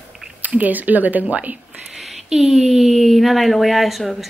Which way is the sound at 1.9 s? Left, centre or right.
Centre.